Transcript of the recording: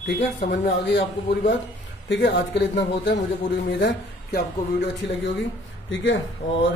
ठीक है, समझ में आ गई आपको पूरी बात। ठीक है, आज के लिए इतना बहुत है। मुझे पूरी उम्मीद है कि आपको वीडियो अच्छी लगी होगी। ठीक है, और।